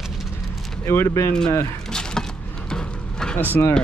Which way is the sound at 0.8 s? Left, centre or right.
Left.